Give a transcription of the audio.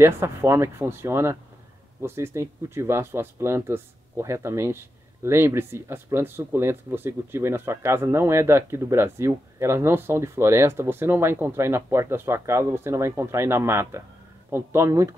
Dessa forma que funciona, vocês têm que cultivar suas plantas corretamente. Lembre-se, as plantas suculentas que você cultiva aí na sua casa não é daqui do Brasil, elas não são de floresta, você não vai encontrar aí na porta da sua casa, você não vai encontrar aí na mata. Então tome muito